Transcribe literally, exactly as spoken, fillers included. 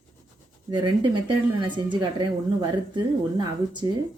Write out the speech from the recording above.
இதை ரெண்டு மெத்தடில் நான் செஞ்சு காட்டுறேன். ஒன்று வறுத்து, ஒன்று அவிச்சு.